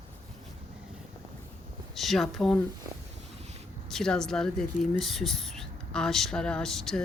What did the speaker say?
Japon kirazları dediğimiz süs ağaçları açtı.